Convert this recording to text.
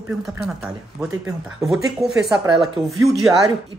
Vou perguntar pra Natália. Vou ter que perguntar. Eu vou ter que confessar pra ela que eu vi o diário e